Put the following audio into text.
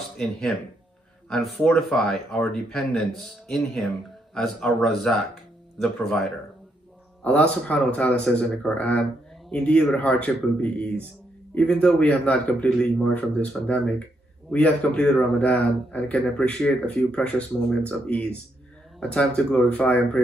In Him and fortify our dependence in Him as Ar-Razzaq, the provider. Allah subhanahu wa ta'ala says in the Quran, "Indeed, with hardship will be ease." Even though we have not completely emerged from this pandemic, we have completed Ramadan and can appreciate a few precious moments of ease, a time to glorify and pray.